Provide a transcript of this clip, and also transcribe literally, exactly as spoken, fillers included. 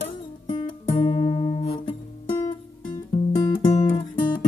(no speech)